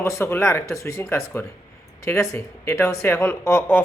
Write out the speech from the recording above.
অবস্থা করলে আরেকটা সুইচিং কাজ করে, ঠিক আছে। এটা হচ্ছে এখন অফ।